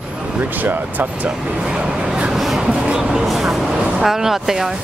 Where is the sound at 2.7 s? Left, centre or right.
Right.